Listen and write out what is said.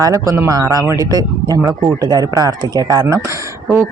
കാലൊക്കെ ഒന്ന് മാറാൻ വേണ്ടിയിട്ട് നമ്മളെ കൂട്ടുകാർ പ്രാർത്ഥിക്കുക. കാരണം.